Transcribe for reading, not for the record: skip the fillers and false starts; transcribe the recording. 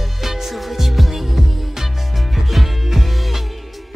So would you please forgive me?